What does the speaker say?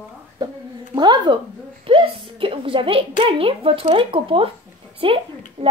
Bravo, puisque vous avez gagné votre récompense, c'est la